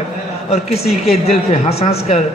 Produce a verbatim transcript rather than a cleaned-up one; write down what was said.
और किसी के दिल पे हंस हंस कर।